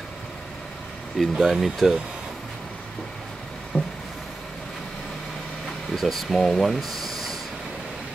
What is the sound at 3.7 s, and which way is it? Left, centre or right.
Vehicle, left.